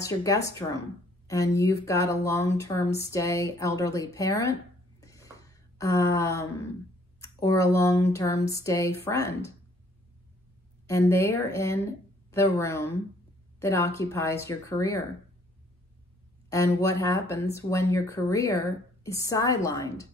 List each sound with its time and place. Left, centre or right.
0.0 s speech: centre
5.0 s a sound: centre
7.2 s speech: centre
10.9 s speech: centre
16.4 s speech: centre